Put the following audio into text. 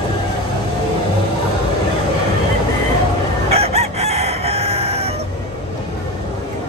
(no speech)